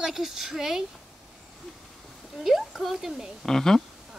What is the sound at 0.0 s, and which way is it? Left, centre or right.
Speech, centre.